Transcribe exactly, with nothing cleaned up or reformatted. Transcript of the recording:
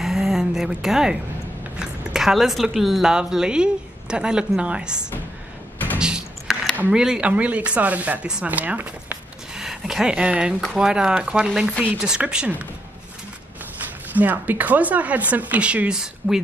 And there we go. The colours look lovely. Don't they look nice? I'm really, I'm really excited about this one now. Okay, and quite a, quite a lengthy description. Now, because I had some issues with